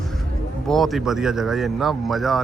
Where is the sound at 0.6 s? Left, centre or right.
Centre.